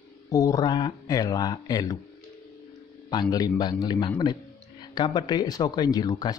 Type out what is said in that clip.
Ora ela elu. Panglimbang 5 menit. Kapethik saka Injil Lukas.